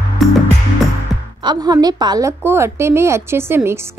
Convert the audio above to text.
अब हमने पालक को आटे में अच्छे से मिक्स